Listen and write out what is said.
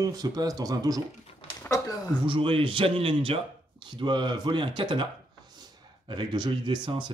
Se passe dans un dojo où vous jouerez Janine la ninja qui doit voler un katana avec de jolis dessins. C'est